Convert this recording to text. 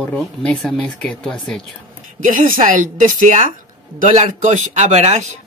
Mes a mes que tú has hecho. Gracias al DCA, Dollar Cost Average.